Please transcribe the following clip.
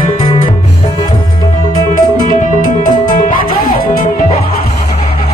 Maju.